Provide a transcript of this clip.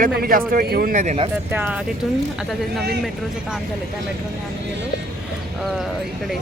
तुम्ही जास्त वेळ घेऊन नाही देणार. तर त्या तिथून आता जे नवीन मेट्रोचं काम झालं, त्या मेट्रोने आम्ही गेलो इकडे.